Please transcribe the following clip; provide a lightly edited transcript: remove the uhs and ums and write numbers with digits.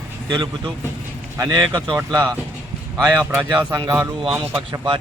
తెలుపుతూ అనేక చోట్ల ఆయా ప్రజా సంఘాలు, వామపక్ష పార్టీ.